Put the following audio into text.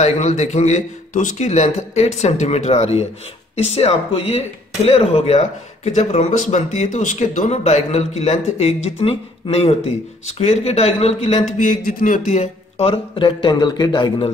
Diagonal देखेंगे तो उसकी लेंथ 8 सेंटीमीटर आ रही है। इससे आपको ये क्लियर हो गया कि जब रोम्बस बनती है तो उसके दोनों डायगोनल की लेंथ एक जितनी नहीं होती। स्क्वायर के डायगोनल की लेंथ भी एक जितनी होती है और रेक्टेंगल के डायगोनल।